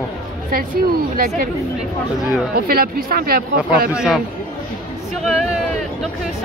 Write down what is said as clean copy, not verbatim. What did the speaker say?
Celle-ci ou laquelle? Vous voulez, franchement. Vas-y. On fait la plus simple et après on fera la plus simple. Sur.